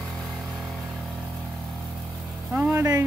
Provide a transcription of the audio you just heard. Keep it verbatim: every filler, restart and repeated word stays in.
Vamos.